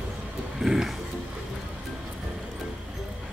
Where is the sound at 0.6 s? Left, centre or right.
Centre.